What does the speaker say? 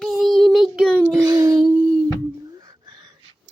Bize yemek gönderin.